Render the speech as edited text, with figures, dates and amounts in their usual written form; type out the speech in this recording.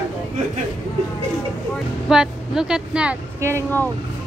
But look at that, it's getting old.